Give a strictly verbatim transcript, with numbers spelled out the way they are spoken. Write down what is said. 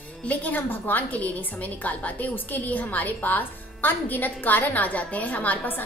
लेकिन हम भगवान के लिए नहीं समय निकाल पाते। उसके लिए हमारे पास अनगिनत कारण आ जाते हैं, हमारे पास।